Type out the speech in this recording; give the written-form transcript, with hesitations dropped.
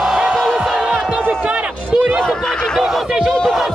Revolucionou a Thumb, cara. Por isso pode vir você junto com a